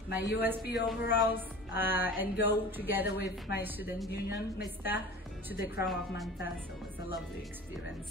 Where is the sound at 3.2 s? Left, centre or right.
Left.